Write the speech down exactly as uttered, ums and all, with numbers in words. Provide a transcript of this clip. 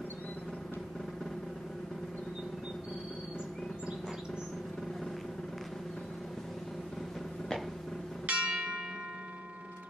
(no speech)